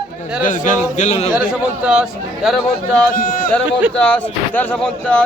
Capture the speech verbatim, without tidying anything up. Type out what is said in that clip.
তেরোশো তেরোশো পঞ্চাশ, তেরো পঞ্চাশ, তেরো পঞ্চাশ, তেরোশো পঞ্চাশ।